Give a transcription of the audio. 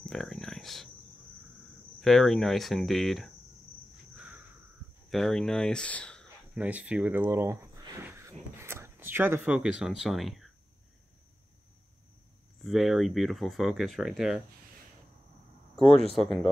Very nice. Very nice indeed. Very nice. Nice view with a little... Let's try the focus on Sunny. Very beautiful focus right there. Gorgeous looking dog.